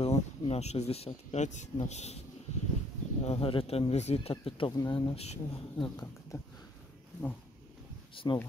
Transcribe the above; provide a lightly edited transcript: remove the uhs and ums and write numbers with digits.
На 65 на return визита питовная наша, ну как это, ну, снова.